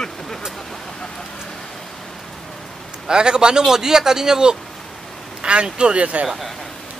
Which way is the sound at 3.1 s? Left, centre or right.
Right.